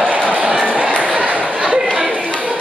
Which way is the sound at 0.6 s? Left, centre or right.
Right.